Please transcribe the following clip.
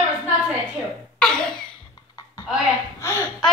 There was nuts in it too. Oh yeah.